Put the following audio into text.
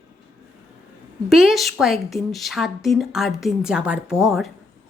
বেশ কয়েকদিন, 7 দিন 8 দিন যাবার পর।